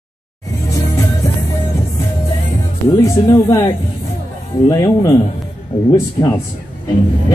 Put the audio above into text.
Lisa Novak, Leona, Wisconsin.